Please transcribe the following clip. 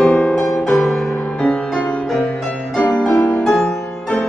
(no speech)